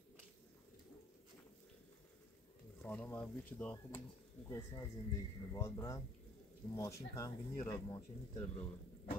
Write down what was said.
خانم هم که داخل این قسمت زندگی کنه. باید برم. این ماشین هم نیره، ماشین می‌تره بره. باید.